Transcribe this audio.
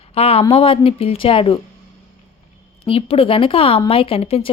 ఆ అమ్మవారిని పిలిచాడు. ఇప్పుడు గనుక ఆ అమ్మాయి కనిపించ.